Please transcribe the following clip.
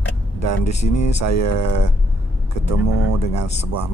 Dan di sini saya ketemu dengan sebuah